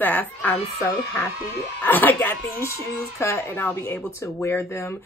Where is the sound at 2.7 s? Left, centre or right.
Left.